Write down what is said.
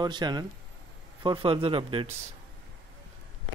Our channel for further updates.